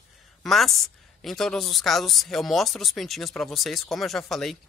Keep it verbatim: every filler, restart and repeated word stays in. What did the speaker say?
Mas, em todos os casos, eu mostro os pintinhos para vocês, como eu já falei.